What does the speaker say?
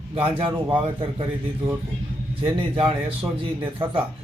ગાંજાનું વાવેતર કરી દીધું હતું, જેની જાણ એસઓજીને થતાં.